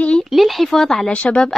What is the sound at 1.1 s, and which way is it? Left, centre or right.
Speech, left.